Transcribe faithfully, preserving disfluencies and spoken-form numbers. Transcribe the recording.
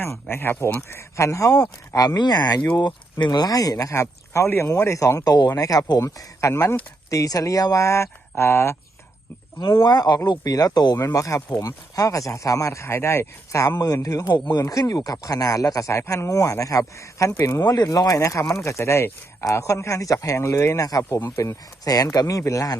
นะครับผมคันเฮาอ่ามีหญ้าอยู่หนึ่งไร่นะครับเฮาเลี้ยงงัวได้สองโตวนะครับผมคันมันตีเฉลี่ยว่าอ่า งัวออกลูกปีแล้วโตแมันบ่ครับผมเฮาก็จะสามารถขายได้ สามหมื่น ถึง หกหมื่น ขึ้นอยู่กับขนาดและก็สายพันธุ์งัวนะครับคันเป็นงัวเลือดร้อยนะครับ มันก็จะได้อ่าค่อนข้างที่จะแพงเลยนะครับผมเป็นแสนก็มีเป็นล้าน